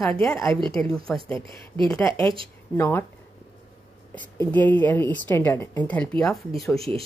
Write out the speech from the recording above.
Are there. I will tell you first that delta H naught, there is a standard enthalpy of dissociation.